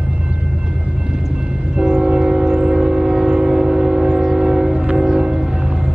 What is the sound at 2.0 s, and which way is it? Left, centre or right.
Train, centre.